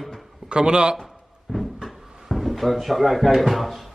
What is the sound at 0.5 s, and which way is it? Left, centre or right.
Speech, right.